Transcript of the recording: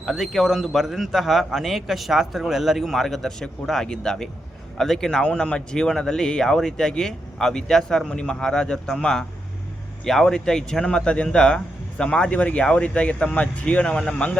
ಅದಕ್ಕೆ ಅವರೊಂದು ಬರೆದಂತಹ ಅನೇಕ ಶಾಸ್ತ್ರಗಳು ಎಲ್ಲರಿಗೂ ಮಾರ್ಗದರ್ಶಕ ಕೂಡ ಆಗಿದ್ದಾವೆ. ಅದಕ್ಕೆ ನಾವು ನಮ್ಮ ಜೀವನದಲ್ಲಿ ಯಾವ ರೀತಿಯಾಗಿ ಆ ವಿದ್ಯಾಸಾಗರ ಮುನಿ ಮಹಾರಾಜರು ತಮ್ಮ ಯಾವ ರೀತಿಯಾಗಿ ಜನ್ಮತದಿಂದ ಸಮಾಧಿವರೆಗೆ ಯಾವ ರೀತಿಯಾಗಿ ತಮ್ಮ ಜೀವನವನ್ನು ಮಂಗಲ.